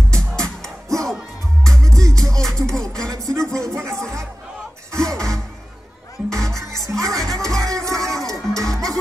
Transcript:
Rope. Let me teach you how to rope. Girl, let me see the rope when I say that. Rope. All right, everybody inside now.